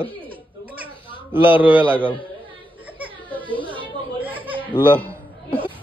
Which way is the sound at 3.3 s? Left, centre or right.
Centre.